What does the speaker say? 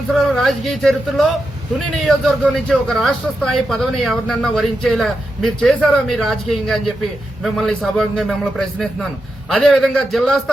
సంవత్సరాల రాజకీయ చరిత్రలో తుని నియోజకవర్గం నుంచి ఒక రాష్ట్ర స్థాయి పదవిని ఎవరినన్నా వరించేలా మీరు చేశారా మీరు రాజకీయంగా అని చెప్పి మిమ్మల్ని సభంగా మిమ్మల్ని ప్రశ్నిస్తున్నాను. అదేవిధంగా జిల్లా